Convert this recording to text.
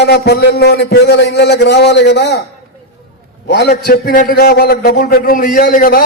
పల్లెల్లోని పేదల ఇళ్లకు రావాలి కదా, వాళ్ళకి చెప్పినట్టుగా వాళ్ళకి డబుల్ బెడ్రూమ్లు ఇవ్వాలి కదా.